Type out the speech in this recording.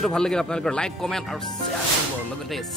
ভাল লাগিলে আপোনালোকৰ লাইক, কমেণ্ট আৰু শ্বেয়াৰ কৰিব, লগতে।